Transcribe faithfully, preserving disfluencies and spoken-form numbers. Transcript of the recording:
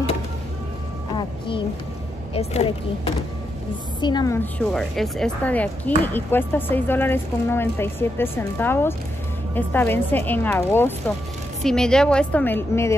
Aquí, esta de aquí, Cinnamon Sugar, es esta de aquí y cuesta seis dólares con noventa y siete centavos. Esta vence en agosto. Si me llevo esto, me, me